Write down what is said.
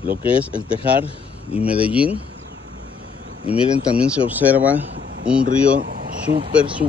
Lo que es el Tejar y Medellín. Y miren, también se observa un río súper,